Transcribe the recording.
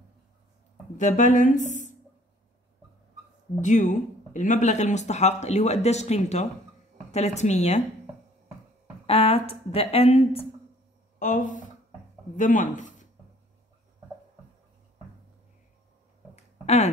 The balance due، المبلغ المستحق اللي هو قديش قيمته؟ 300 at the end of the month.